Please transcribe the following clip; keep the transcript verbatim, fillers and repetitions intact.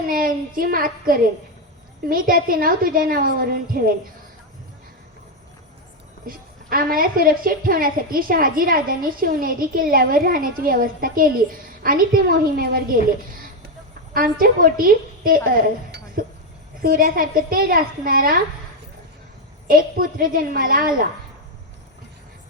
अन्यायांची मात करेन. मी त्याचे नाव तुझ्या नावावरून ठेवेन. आम्हाला सुरक्षित ठेवण्यासाठी शहाजी राजांनी शिवनेरी किल्ल्यावर राहण्याची व्यवस्था केली आणि ते मोहिमेवर गेले. आमच्या पोटी ते अ, सु- सूर्यासारखं तेज असणारा एक पुत्र जन्माला आला.